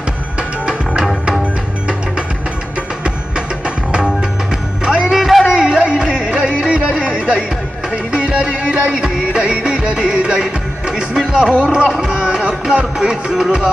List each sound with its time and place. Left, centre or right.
0.4 s music: centre
3.0 s music: centre
5.2 s a sound: centre
5.5 s music: centre